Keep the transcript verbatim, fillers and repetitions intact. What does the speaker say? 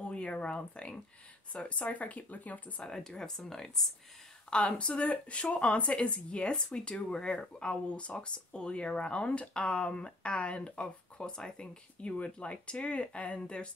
All year round thing. So sorry if I keep looking off to the side, I do have some notes. Um, so the short answer is yes, we do wear our wool socks all year round. Um, and of course I think you would like to, and there's